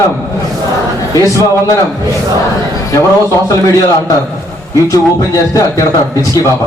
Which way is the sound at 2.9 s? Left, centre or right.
Left.